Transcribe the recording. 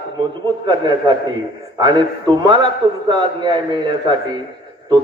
मजबूत करण्यासाठी आणि तुम्हाला तुमचा न्याय मिळण्यासाठी. तो.